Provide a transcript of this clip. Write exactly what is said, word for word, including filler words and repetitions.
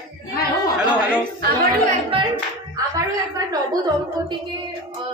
Hello hello. আবারও একবার আবারও একবার নবদম্পতিকে।